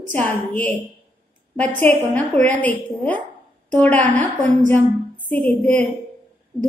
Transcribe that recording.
சாகியே. பச்சேக்கோனா குழந்தைக்கு, தோடானா கொஞ்சம் சிறிது.